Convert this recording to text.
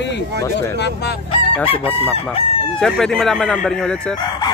Boss Ben. Yan si Boss Macmac. Sir, pwede malaman number niyo ulit, sir?